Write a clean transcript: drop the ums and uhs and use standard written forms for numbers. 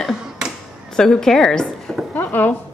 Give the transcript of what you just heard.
So who cares? Uh-oh.